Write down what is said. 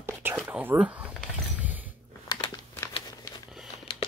Turn over.